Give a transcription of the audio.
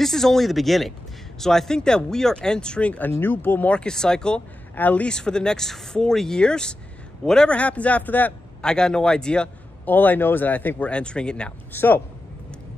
This is only the beginning. So I think that we are entering a new bull market cycle, at least for the next 4 years. Whatever happens after that, I got no idea. All I know is that I think we're entering it now. So